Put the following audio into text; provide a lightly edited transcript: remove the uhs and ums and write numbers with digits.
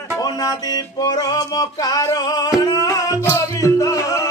ଅନାଦି ପରମ କାରଣ ଗୋବିନ୍ଦ।